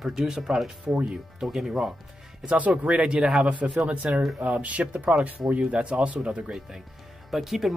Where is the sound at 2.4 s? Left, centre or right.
Right.